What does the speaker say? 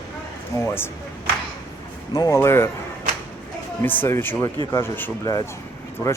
Ось. Ну, але місцеві чуваки кажуть, що, блядь, Туреччина.